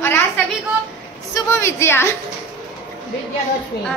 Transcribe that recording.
और आज सभी को शुभ विजया। विजयादशमी।